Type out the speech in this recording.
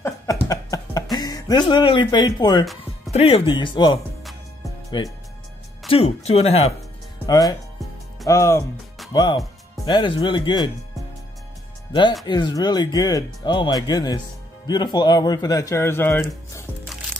This literally paid for three of these. Well, wait, two and a half. All right. Wow, that is really good. That is really good. Oh my goodness. Beautiful artwork for that Charizard.